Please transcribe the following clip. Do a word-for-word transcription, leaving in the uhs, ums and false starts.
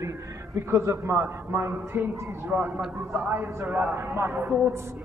Because of my, my intent is right, my desires are right, my thoughts.